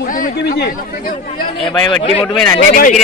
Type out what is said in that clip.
એ ભાઈ, બધી મોટું મેં નાની.